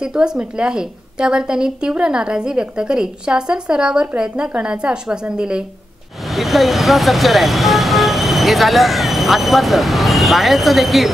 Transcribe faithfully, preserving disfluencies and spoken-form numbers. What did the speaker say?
अस्तित्वच मिटले आहे. त्यावर त्यांनी तीव्र नाराजी व्यक्त करीत शासन स्तरावर प्रयत्न करण्याचे आश्वासन दिले. इथलं इन्फ्रास्ट्रक्चर आहे, हे झालं आतमधलं, बाहेरचं देखील.